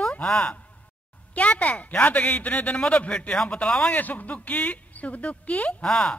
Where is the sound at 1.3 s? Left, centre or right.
Left.